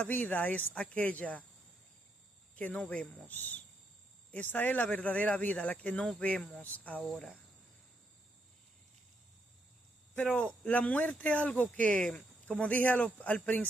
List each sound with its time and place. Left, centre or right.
0.0 s speech: left
2.5 s speech: centre
10.3 s speech: centre